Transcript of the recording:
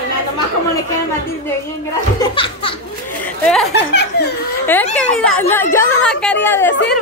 Nomás como le queda Matilde bien grande. Es que mira, no, yo no la quería decir.